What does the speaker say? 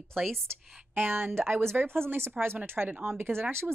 Placed. And I was very pleasantly surprised when I tried it on because it actually was